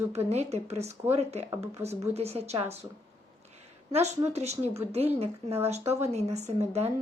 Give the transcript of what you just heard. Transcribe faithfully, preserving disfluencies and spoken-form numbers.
Зупинити, прискорити або позбутися часу. Наш внутрішній будильник налаштований на семиденний.